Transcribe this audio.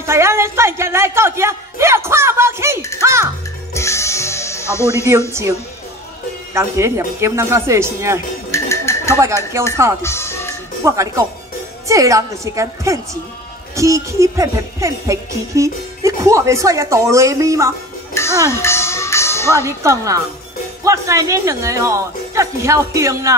知按呢算计来到遮，你也看无起哈？阿母，你冷静，人伫咧念经，咱较细声的，较歹共人搅吵著。我共你讲，这个人就是共骗钱，欺欺骗骗，骗骗欺欺，你看袂出来伊哆来咪吗？哎，我共你讲啦，我知恁两个吼，才是晓用啦。